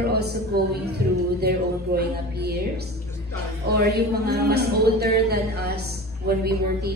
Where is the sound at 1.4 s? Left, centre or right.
Right.